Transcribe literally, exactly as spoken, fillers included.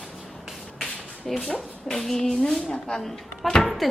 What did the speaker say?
그리고 여기는 약간 화장대.